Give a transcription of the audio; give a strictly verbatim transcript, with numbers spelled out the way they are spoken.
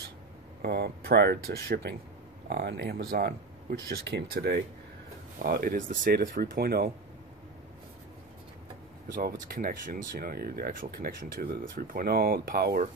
Uh, prior to shipping on Amazon, which just came today. Uh, it is the SATA three point oh. Here's all of its connections, you know, your, the actual connection to the, the three point oh, the power.